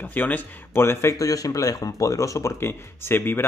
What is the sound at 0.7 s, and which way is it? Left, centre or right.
Speech, left.